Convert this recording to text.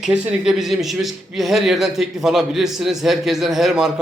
Kesinlikle bizim işimiz, bir her yerden teklif alabilirsiniz. Herkesten, her marka.